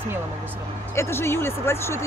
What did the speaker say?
Смело могу сравнить. Это же, Юля, согласись, что это